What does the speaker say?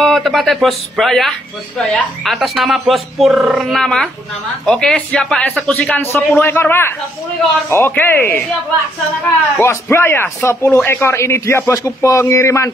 Tempatnya Bos Bayah. Bos Bayah. Atas nama Bos Purnama. Purnama. Oke, siap Pak, eksekusikan 10 ekor, Pak. 10 ekor. Oke. Siap laksanakan. Bos Bayah 10 ekor ini dia bosku pengiriman.